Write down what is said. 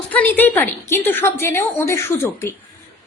নিতেই পারি, কিন্তু সব জেনেও ওদের সুযোগ দিই।